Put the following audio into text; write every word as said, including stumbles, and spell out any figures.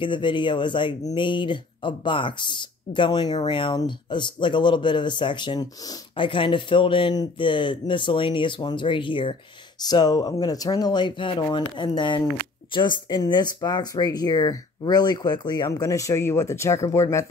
The video is I made a box going around a, like a little bit of a section. I kind of filled in the miscellaneous ones right here. So I'm gonna turn the light pad on, and then just in this box right here, really quickly, I'm gonna show you what the checkerboard method